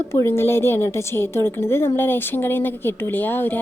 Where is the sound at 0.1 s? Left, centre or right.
Left.